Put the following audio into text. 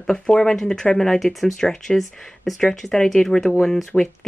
Before I went in the treadmill, I did some stretches. The stretches that I did were the ones with